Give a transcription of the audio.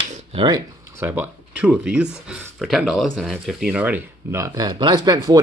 All right, so I bought two of these for $10, and I have 15 already. Not bad. But I spent 40.